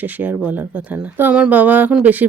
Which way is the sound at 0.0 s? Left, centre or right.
Right.